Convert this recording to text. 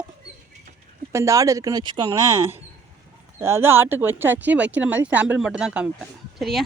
இப்போ இந்த ஆடு இருக்குன்னு வச்சுக்கோங்களேன். அதாவது ஆட்டுக்கு வச்சாச்சு, வைக்கிற மாதிரி சாம்பிள் மட்டும் தான் காமிப்பேன், சரியா?